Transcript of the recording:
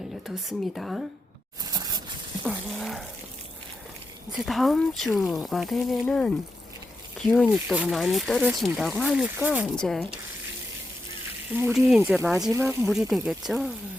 말려뒀습니다. 이제 다음 주가 되면은 기온이 또 많이 떨어진다고 하니까 이제 물이 이제 마지막 물이 되겠죠.